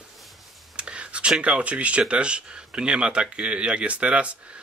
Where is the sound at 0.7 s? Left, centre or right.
Right.